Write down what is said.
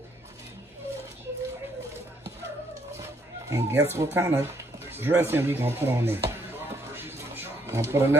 And guess what kind of dressing we gonna put on there? Gonna put a little.